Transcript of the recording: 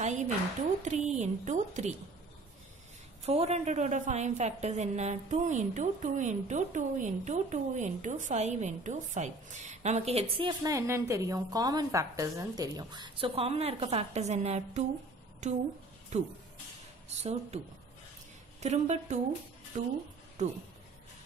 5 into 3 into 3. 400ஓட prime factors என்ன? 2 into 2 into 2 into 2 into 5 into 5. நமக்கு ஹெச்சிஎஃப்னா என்னன்னு தெரியும், காமன் ஃபேக்டர்ஸ்ன்னு தெரியும். ஸோ காமனாக இருக்க ஃபேக்டர்ஸ் என்ன? 2 2 2. ஸோ 2, திரும்ப 2 2 2.